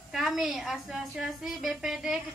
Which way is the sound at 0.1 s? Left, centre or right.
Centre.